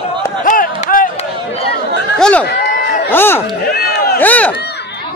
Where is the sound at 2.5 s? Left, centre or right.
Left.